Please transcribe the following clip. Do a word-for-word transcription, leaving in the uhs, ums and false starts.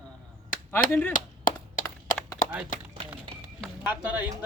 ಆಯ್ತೇನ್ರಿ? ಆಯ್ತು. ಆ ಥರ ಹಿಂದೆ.